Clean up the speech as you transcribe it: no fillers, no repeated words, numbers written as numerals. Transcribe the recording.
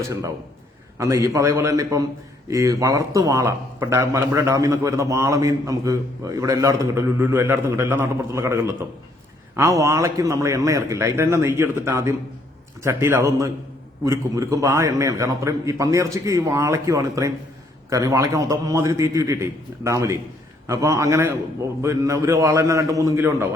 ഉണ്ടാവും. അന്ന് ഇപ്പം അതേപോലെ തന്നെ ഇപ്പം ഈ വളർത്തു വാള, ഇപ്പം മലമ്പുഴ ഡാമിൽ നിന്നൊക്കെ വരുന്ന വാളമീൻ നമുക്ക് ഇവിടെ എല്ലായിടത്തും കിട്ടും, ലുലു എല്ലായിടത്തും കിട്ടും, എല്ലാ നാട്ടിൻപുറത്തുള്ള കടകളിലെത്തും. ആ വാളയ്ക്കും നമ്മൾ എണ്ണ ഇറക്കില്ല. അതിന്റെ തന്നെ നെയ്യ് എടുത്തിട്ട് ആദ്യം ചട്ടിയിൽ അതൊന്ന് ഉരുക്കുമ്പോൾ ആ എണ്ണയാണ്. കാരണം അത്രയും ഈ പന്നിയിറച്ചിക്ക് ഈ വാളയ്ക്കുമാണ് ഇത്രയും, കാരണം ഈ വാളയ്ക്ക് മൊത്തം മാതിരി തീറ്റി കിട്ടിയിട്ടേ ഡാമിലേ. അപ്പോൾ അങ്ങനെ പിന്നെ ഒരു വാള തന്നെ 2-3 കിലോ ഉണ്ടാവും.